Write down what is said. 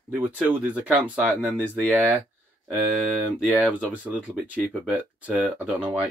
There were two. There's the campsite and then there's the aire. The aire was obviously a little bit cheaper, but I don't know why.